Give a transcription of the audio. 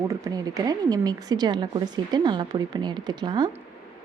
Powder பண்ணி எடுக்கிறேன். நீங்கள் மிக்ஸி ஜாரில் கூட சேர்த்து நல்லா பொடி பண்ணி எடுத்துக்கலாம்.